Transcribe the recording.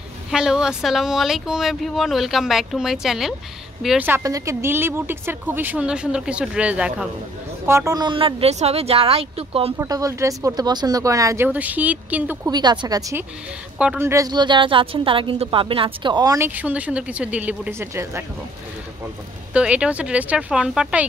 Hello, আসসালামু আলাইকুম everyone, welcome back to my channel. Viewers, আপনাদেরকে দিল্লি বুটিক্সের খুবই সুন্দর সুন্দর কিছু ড্রেস দেখাবো। কটন ওড়নার ড্রেস হবে, যারা একটু কমফোর্টেবল ড্রেস পরতে পছন্দ করেন, আর যেহেতু শীত কিন্তু খুবই কাছাকাছি, কটন ড্রেসগুলো যারা চাচ্ছেন তারা কিন্তু পাবেন। আজকে অনেক সুন্দর সুন্দর কিছু দিল্লি বুটিক্সের ড্রেস দেখাবো। তো এটা হচ্ছে ড্রেসটার ফ্রন্ট পার্টটা।